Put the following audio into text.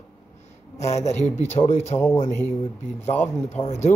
And that he would be totally tahor when he would be involved in the Parah.